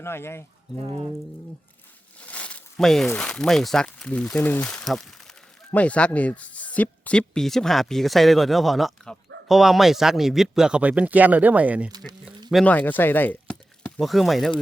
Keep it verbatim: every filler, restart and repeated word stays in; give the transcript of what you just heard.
น้อยใหญ่ อืม ไม่ไม่ซักดีจังหนึงครับ ไม่ซักนี่สิบสิบปีสิบห้าปีก็ใส่ได้เลยเนาะพ่อเนาะ ครับ เพราะว่าไม้ซักนี่วิดเปลือกเข้าไปเป็นแกนเลยเด้อไม้อันนี้ แม่น้อยก็ใส่ได้ บ่คือไม้แนวอื่น